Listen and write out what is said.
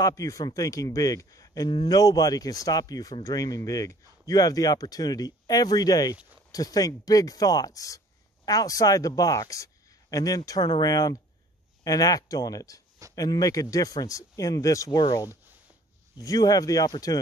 Stop you from thinking big, and nobody can stop you from dreaming big. You have the opportunity every day to think big thoughts outside the box and then turn around and act on it and make a difference in this world. You have the opportunity.